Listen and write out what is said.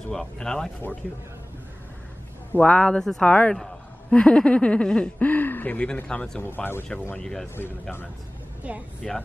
As well. And I like 4 too. Wow, this is hard. Okay, leave in the comments and we'll buy whichever one you guys leave in the comments. Yeah. Yeah?